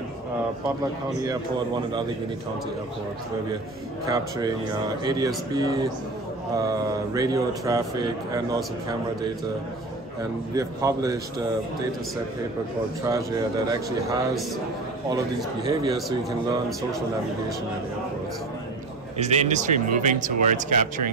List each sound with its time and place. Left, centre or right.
4.1 s a man's voice: centre
10.5 s a man's voice: centre
13.0 s a man's voice: centre
15.6 s a man's voice: centre
19.1 s speech: right